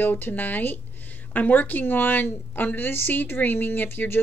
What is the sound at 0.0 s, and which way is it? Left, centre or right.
A woman's voice, left.